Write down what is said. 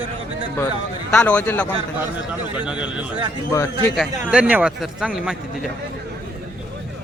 बरं, तालुका जिल्हा कोणता आहे? बरं, ठीक आहे, धन्यवाद सर, चांगली माहिती दिली आपण.